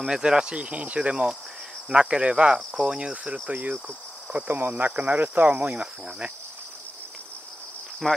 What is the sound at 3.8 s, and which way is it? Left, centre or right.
Cricket, right.